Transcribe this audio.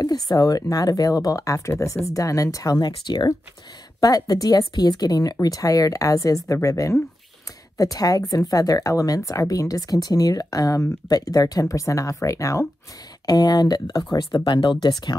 So not available after this is done until next year. But the DSP is getting retired, as is the ribbon. The tags and feather elements are being discontinued, but they're 10% off right now. And of course, the bundle discount.